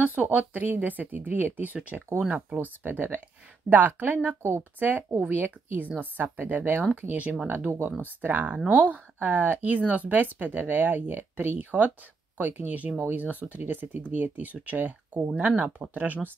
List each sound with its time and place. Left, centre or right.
0.0 s speech: centre
4.4 s speech: right
4.7 s speech: right